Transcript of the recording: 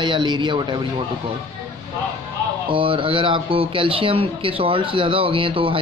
या लेरिया, whatever you want to call. और अगर आपको कैल्शियम के सॉल्ट्स ज़्यादा हो गए हैं तो।